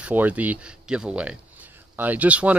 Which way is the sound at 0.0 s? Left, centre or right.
Centre.